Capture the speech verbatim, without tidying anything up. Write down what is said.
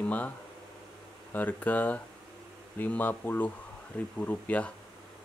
Harga lima puluh ribu rupiah.